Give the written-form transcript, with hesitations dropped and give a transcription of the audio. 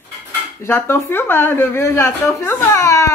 Já tô filmando, viu? Já tô filmando.